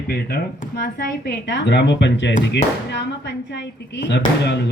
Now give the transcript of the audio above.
పేట మాసాయిపేట గ్రామ పంచాయతీకి గ్రామ పంచాయతీకి సభ్యురాలుగా.